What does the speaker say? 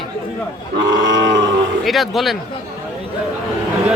এটা বলেন।